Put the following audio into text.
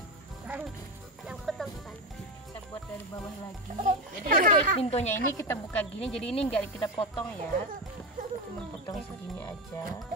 Nyangkut teman-teman. Kita buat dari bawah lagi. Jadi pintunya ini kita buka gini, jadi ini nggak kita potong ya. Cuma potong segini aja.